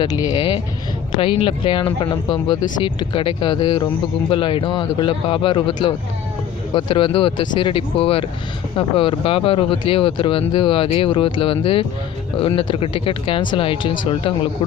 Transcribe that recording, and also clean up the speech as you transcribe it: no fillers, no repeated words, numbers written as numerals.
லேயே ட்ரெயினில் பிரயாணம் பண்ண போகும்போது சீட்டு கிடைக்காது, ரொம்ப கும்பலாகிடும். அதுக்குள்ளே பாபா ரூபத்தில் ஒருத்தர் வந்து ஒருத்தர் சீரடி போவார். அப்போ அவர் பாபா ரூபத்துலேயே ஒருத்தர் வந்து அதே உருவத்தில் வந்து இன்னொருத்தருக்கு டிக்கெட் கேன்சல் ஆகிடுச்சின்னு சொல்லிட்டு அவங்களுக்கு.